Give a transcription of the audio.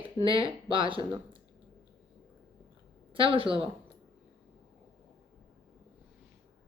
Не бажано. Це важливо.